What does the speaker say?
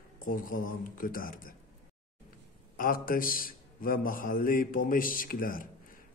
Qo'zg'olon ko'tardi. AQSh va mahalliy pomeshchiklar.